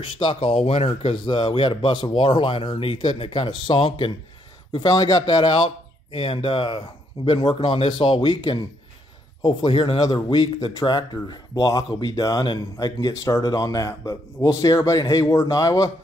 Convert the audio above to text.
Stuck all winter because we had a busted water line underneath it and it kind of sunk, and we finally got that out, and we've been working on this all week, and hopefully here in another week the tractor block will be done and I can get started on that. But we'll see everybody in Hawarden, Iowa.